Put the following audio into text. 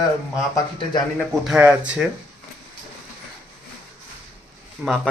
মা পাখিটা জানি না কোথায় আছে। মা।